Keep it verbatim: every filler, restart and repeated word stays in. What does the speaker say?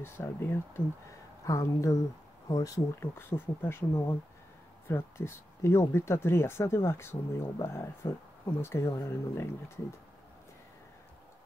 Arbeten. Handel har svårt också att få personal för att det är jobbigt att resa till Vaxholm och jobba här för om man ska göra det någon längre tid.